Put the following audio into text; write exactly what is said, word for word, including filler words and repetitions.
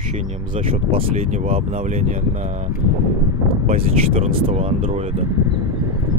Ощущениям за счет последнего обновления на базе четырнадцатого андроида.